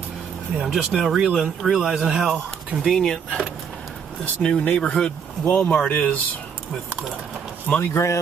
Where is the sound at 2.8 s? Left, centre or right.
Centre.